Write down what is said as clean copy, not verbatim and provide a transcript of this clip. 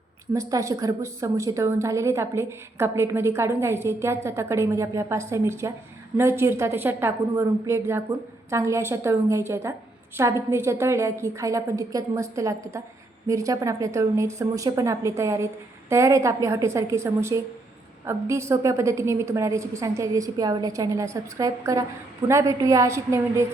मस्त असे खरपूस समोसे तळून झालेले आहेत आपले. एका प्लेटमध्ये काढून घ्यायचे. त्याच आता कढईमध्ये आपल्याला 5-6 मिरच्या न चिरता तशाच टाकून वरून प्लेट झाकून चांगल्या अशा तळून घ्यायच्या. आता शाबीत मिरच्या तळल्या की खायला पण तितक्याच मस्त लागतात. मिरच्या पण आपल्या तळून आहेत, समोसे पण आपले तयार आहेत. तयार आहेत आपले हॉटेलसारखे समोसे. अगदी सोप्या पद्धतीने मी तुम्हाला रेसिपी सांगते. रेसिपी आवडल्या चॅनलला सबस्क्राईब करा. पुन्हा भेटूया अशीच नवीन.